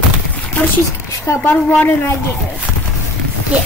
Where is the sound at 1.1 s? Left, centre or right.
Left.